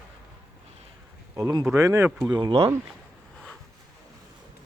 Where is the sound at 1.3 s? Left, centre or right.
Right.